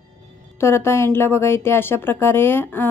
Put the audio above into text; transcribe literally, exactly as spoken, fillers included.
तर आता एंडला बघा, इथे अशा प्रकारे.